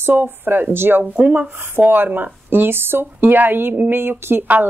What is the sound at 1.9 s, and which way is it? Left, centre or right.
A woman's voice, right.